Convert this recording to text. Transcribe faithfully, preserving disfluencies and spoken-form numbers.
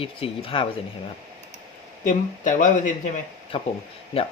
ยี่สิบสี่ ยี่สิบห้าเปอร์เซ็นต์เห็นไหมครับ เต็มจากร้อยเปอร์เซ็นต์ใช่ไหม ครับผมเนี่ย